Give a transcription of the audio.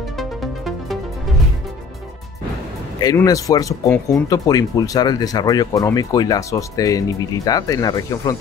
En un esfuerzo conjunto por impulsar el desarrollo económico y la sostenibilidad en la región fronteriza,